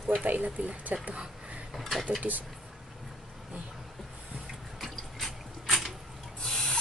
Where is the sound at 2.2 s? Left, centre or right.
Right.